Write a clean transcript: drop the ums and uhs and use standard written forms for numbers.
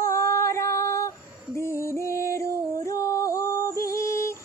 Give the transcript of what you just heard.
দিনের রবি।